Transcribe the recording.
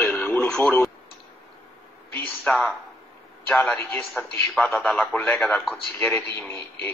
Uno fuori. Vista già la richiesta anticipata dalla collega, dal consigliere Rimi, e